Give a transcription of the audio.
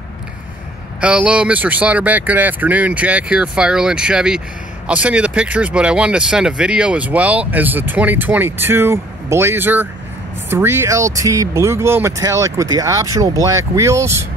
Hello, Mr. Slaughterbeck. Good afternoon. Jack here, Fireland Chevy. I'll send you the pictures, but I wanted to send a video as well as the 2022 Blazer 3LT Blue Glow Metallic with the optional black wheels.